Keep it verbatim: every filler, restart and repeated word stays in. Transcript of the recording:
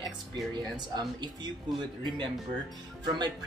Experience, um, if you could remember from my